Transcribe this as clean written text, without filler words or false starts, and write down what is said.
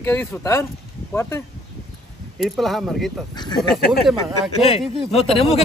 Que disfrutar, cuate. Ir por las amarguitas, por las últimas. Aquí sí, nos tenemos que